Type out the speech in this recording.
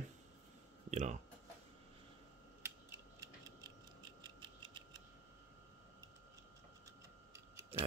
You know.